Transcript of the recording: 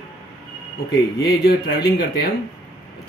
Okay, ये जो travelling करते हैं हम।